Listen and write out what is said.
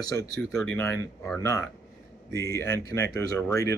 SO239 are not. The end connectors are rated